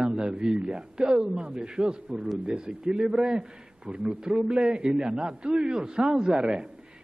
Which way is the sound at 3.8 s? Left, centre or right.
Right.